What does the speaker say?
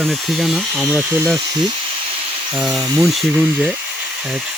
ঠিকানা আমরা চলে আসছি মুন্সিগঞ্জে এক।